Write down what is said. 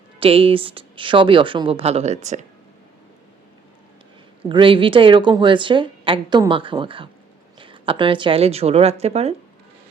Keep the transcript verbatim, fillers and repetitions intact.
Test সবই অসম্ভব ভালো হয়েছে। গ্রেভিটা এরকম হয়েছে, একদম মাখা মাখা। আপনারা চাইলে ঝোলও রাখতে পারেন।